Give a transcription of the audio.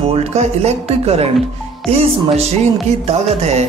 Volt का electric current इस machine की ताकत है।